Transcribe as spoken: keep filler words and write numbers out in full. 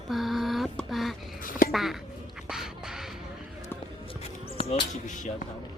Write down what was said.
빠빠 아빠. 역시 good shot 하네.